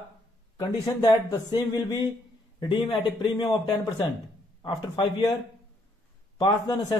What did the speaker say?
condition that the same will be redeemed at a premium of 10% after 5 years. Pass the necessary.